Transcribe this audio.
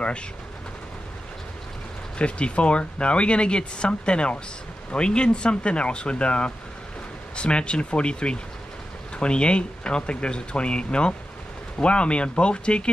Rush. 54. Now, are we going to get something else? Are we getting something else with Smashing 43? 28. I don't think there's a 28. No. Wow, man. Both tickets.